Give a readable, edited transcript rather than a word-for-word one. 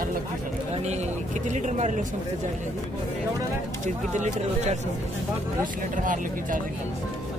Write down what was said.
आणि किती लिटर मारलं संपतं चार्ज? किती लिटर चार्ज संपतं? 20 लिटर मारलं की चार्जिंग.